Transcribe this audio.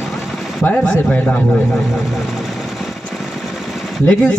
पैर से पैदा हुए। लेकिन।